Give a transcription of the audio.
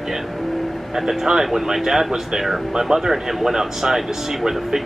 Again. At the time when my dad was there, my mother and him went outside to see where the figure